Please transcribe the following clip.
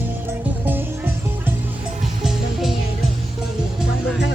เบิ่งเป็นไงเด้อต้องเบิ่งข้าง